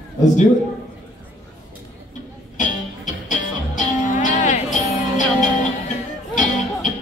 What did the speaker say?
Let's do it.